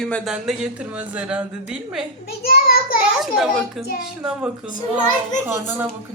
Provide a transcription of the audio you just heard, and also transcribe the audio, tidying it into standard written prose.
Büyümeden de getirmez herhalde, değil mi? Bir de bakın. Şuna bakın, şuna bakın. Wow, karnına bakın.